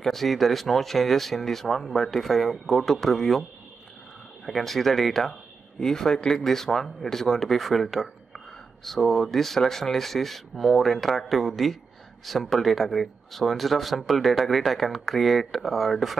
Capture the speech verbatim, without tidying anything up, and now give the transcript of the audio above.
You can see there is no changes in this one, but if I go to preview, I can see the data. If I click this one, it is going to be filtered. So this selection list is more interactive with the simple data grid. So instead of simple data grid, I can create a different